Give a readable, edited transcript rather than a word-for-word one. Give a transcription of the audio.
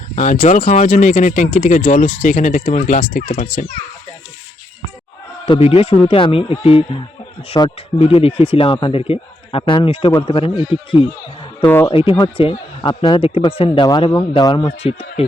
আর জল খাওয়ার জন্য এখানে ট্যাঙ্কি থেকে জল উঠছে, এখানে দেখতে পারেন গ্লাস দেখতে পাচ্ছেন। তো ভিডিও শুরুতে আমি একটি শর্ট ভিডিও দেখিয়েছিলাম আপনাদেরকে, আপনারা নিশ্চয় বলতে পারেন এটি কি। তো এটি হচ্ছে আপনারা দেখতে পাচ্ছেন দেওয়ার এবং দেওয়ার মসজিদ।